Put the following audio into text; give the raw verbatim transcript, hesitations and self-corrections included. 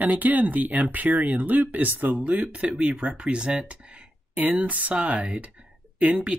And again, the Amperian loop is the loop that we represent inside, in between.